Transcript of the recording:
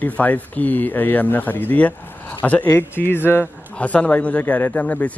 5 की ये हमने ख़रीदी है। अच्छा, एक चीज़ हसन भाई मुझे कह रहे थे, हमने।